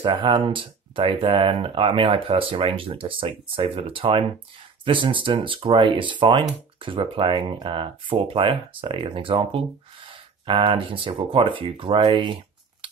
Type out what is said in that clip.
Their hand, they then, I mean, I personally arrange them to save a bit of time. In this instance, grey is fine because we're playing 4-player, say as an example. And you can see I've got quite a few grey.